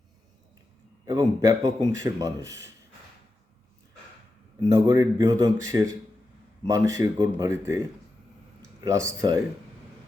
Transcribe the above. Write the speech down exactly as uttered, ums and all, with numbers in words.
এবং ব্যাপক অংশের মানুষ, নগরের বৃহদংশের মানুষের ঘরবাড়িতে, রাস্তায়।